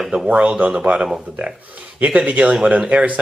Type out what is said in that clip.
The World on the bottom of the deck. You could be dealing with an air sign.